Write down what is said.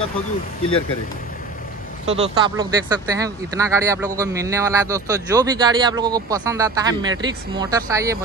होगी क्लियर करेगी। तो दोस्तों आप लोग देख सकते हैं इतना गाड़ी आप लोगों को मिलने वाला है। दोस्तों जो भी गाड़ी आप लोगों को पसंद आता है मैट्रिक्स मोटर्स आइए।